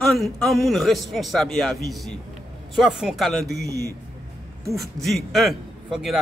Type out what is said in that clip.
An moun responsab e avize, si w ap fè yon kalandriye pou di 1, fòk gen.